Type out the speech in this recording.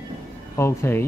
OK。